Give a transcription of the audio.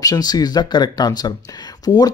Option C is the correct answer. 4.